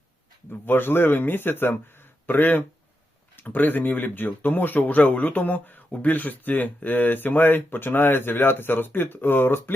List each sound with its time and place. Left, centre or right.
0.6 s speech: left